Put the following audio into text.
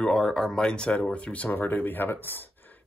Our mindset or through some of our daily habits.